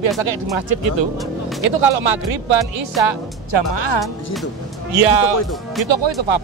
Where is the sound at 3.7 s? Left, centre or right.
Right.